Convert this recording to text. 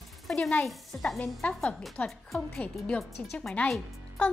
Và điều này sẽ tạo nên tác phẩm nghệ thuật không thể tin được trên chiếc máy này. Còn